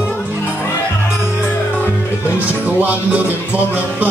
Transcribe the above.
It makes you go out looking for a